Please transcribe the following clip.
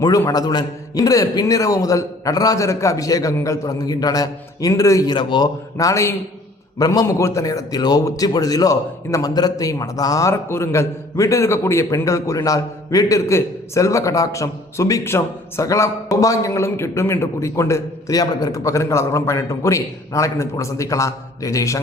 முழு மனதுடன் இன்று பின்னிரவு முதல் நடராஜருக்கு அபிஷேகங்கள் தொடங்குகின்றன. இன்று இரவோ நாளை பிரம்ம முகூர்த்த நேரத்திலோ உச்சி பொழுதிலோ இந்த மந்திரத்தை மனதார கூறுங்கள். வீட்டில் இருக்கக்கூடிய பெண்கள் கூறினால் வீட்டிற்கு செல்வ கடாட்சம், சுபிக்ஷம், சகல சௌபாகியங்களும் கிட்டும் என்று கூறிக்கொண்டு தெரியாத பேருக்கு பகிருங்கள், அவர்களும் பயனட்டும் கூறி நாளைக்கு கூட சந்திக்கலாம். ஜெய் ஜெய்.